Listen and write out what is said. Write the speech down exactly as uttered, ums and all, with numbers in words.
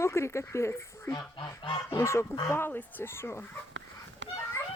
Мокрі капець. Ви що, купались чи що?